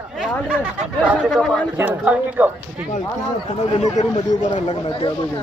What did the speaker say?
पालखी जाताना विनेकरी मध्ये उभं राहायला लागणार त्या दोघी.